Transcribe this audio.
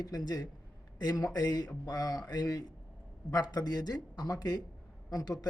লিখলেন যে এই এই বার্তা দিয়ে যে আমাকে অন্তত।